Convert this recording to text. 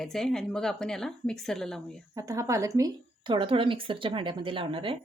आहे आणि मग आपण याला मिक्सरला लावूया. आता हा पालक मी थोडा थोडा मिक्सरच्या भांड्यामध्ये लावणार आहे.